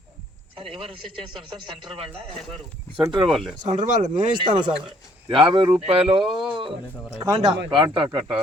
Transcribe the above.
Sir ఎవరు receive చేస్తారు sir? Centre వాళ్ళ ఎవరు? సెంటర్ వాళ్ళే. సెంటర్ వాళ్ళు, మేము ఇస్తాను సార్. 50 రూపాయలు కాంటా. కాంటా కట్ట.